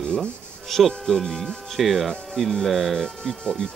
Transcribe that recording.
Sotto lì c'era il